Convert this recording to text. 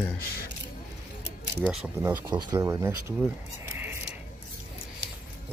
Yes. We got something else close to that right next to it.